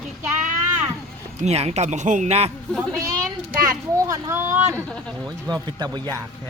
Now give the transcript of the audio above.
ดีจ้า หยังตำบักหุ่งนะ บ่แม่น ดาดหมูฮ้อน ๆ โอ้ย ว่าเป็นตาบ่อยากแท้